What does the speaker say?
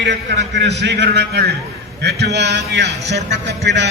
ആയിരക്കണക്കിന് സ്വീകരണങ്ങൾ ഏറ്റുവാങ്ങിയ സ്വർണ്ണക്കപ്പിത.